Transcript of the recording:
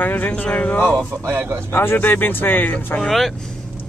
Nathaniel Jinks, there we go. Oh, I got How's your day been today, Nathaniel? Alright.